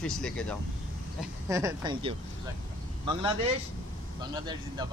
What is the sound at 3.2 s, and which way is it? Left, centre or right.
Speech, centre.